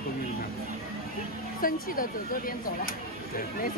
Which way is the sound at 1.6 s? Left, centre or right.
Left.